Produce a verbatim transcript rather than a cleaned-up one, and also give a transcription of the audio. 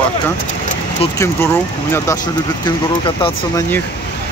Тут кенгуру. У меня Даша любит кенгуру, кататься на них.